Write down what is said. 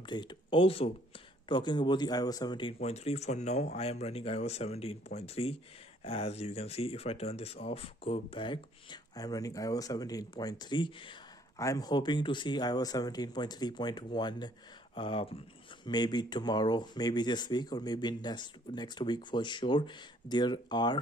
Update. Also, talking about the iOS 17.3, for now I am running iOS 17.3. As you can see, if I turn this off, go back, I am running iOS 17.3. I'm hoping to see iOS 17.3.1 maybe tomorrow, maybe this week, or maybe next week for sure. There are